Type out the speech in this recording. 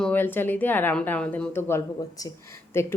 Mobile চালিয়ে দিয়ে, আর আমরা আমাদের মতো গল্প করছি। তো একটু।